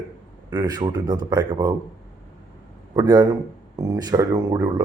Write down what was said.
Shoot ഇന്നത്തെ pack up ആവും. അപ്പോൾ ഞാനും ശാലുവും കൂടിയുള്ള.